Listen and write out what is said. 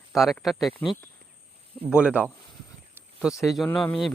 তার একটা টেকনিক বলে দাও। তো সেই জন্য আমি এই।